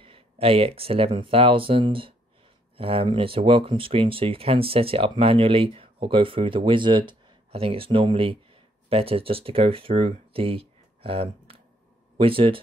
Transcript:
AX11000, and it's a welcome screen, so you can set it up manually or go through the wizard. I think it's normally better just to go through the wizard.